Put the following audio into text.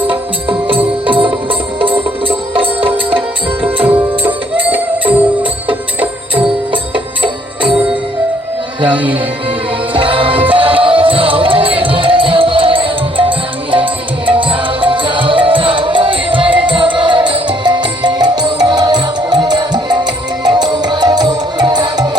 রাঙিয়ে দিয়ে।